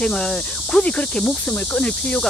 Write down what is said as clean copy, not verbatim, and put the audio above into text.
굳이 그렇게 목숨을 끊을 필요가.